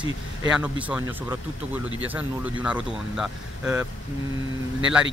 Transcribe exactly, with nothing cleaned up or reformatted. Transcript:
E hanno bisogno, soprattutto quello di via San Nullo, di una rotonda. Eh, mh, nella